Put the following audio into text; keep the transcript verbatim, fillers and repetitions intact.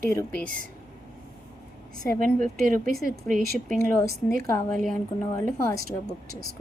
Rupees seven fifty rupees with free షిప్పింగ్లో వస్తుంది. కావాలి అనుకున్న వాళ్ళు ఫాస్ట్గా బుక్ చేసుకోండి.